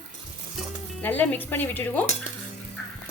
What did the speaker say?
நல்லா மிக்ஸ் பண்ணி விட்டுடுவோம்.